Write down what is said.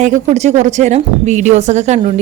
ചായയൊക്കെ കുടിച്ച് കുറച്ച് നേരം വീഡിയോസൊക്കെ കണ്ടുകൊണ്ട്.